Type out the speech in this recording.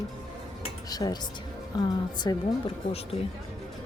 Шерсть. А цей бомбер коштує.